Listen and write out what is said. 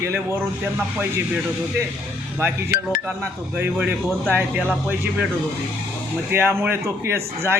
केले वरून त्यांना पैसे भेटत होते, बाकीच्या लोकांना तो गैबडे कोणता आहे त्याला पैसे भेटत होते. मग त्यामुळे तो केस जा.